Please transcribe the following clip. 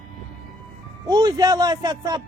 Узялася цап.